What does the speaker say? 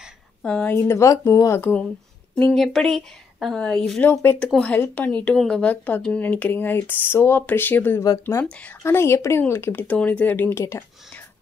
இந்த work move ஆகும். நீங்கள் எப்படி இவ்வளோ பேர்த்துக்கும் ஹெல்ப் பண்ணிவிட்டு உங்கள் ஒர்க் பார்க்கணுன்னு நினைக்கிறீங்க? It's so appreciable work ma'am. ஆனால் எப்படி உங்களுக்கு இப்படி தோணுது அப்படின்னு கேட்டேன்.